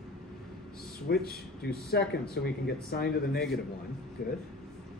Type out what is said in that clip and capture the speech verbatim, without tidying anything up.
Switch, do second so we can get sine to the negative one. Good.